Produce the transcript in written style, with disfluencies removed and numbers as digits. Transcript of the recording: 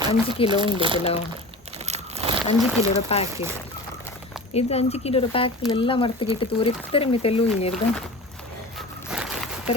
5 kilo ಉಂಡು ಇದೆಲ್ಲ. 5 Kilora pack ಇದು. ಇದು 5 ಕಿಲೋರ ಪ್ಯಾಕ್ ಎಲ್ಲ ಮರ್ತಗಿಟ್ಟು ತೂರಿತ್ತರೆ ಮಿತೆಲ್ಲ ಉಯ್ಯರ್ದ.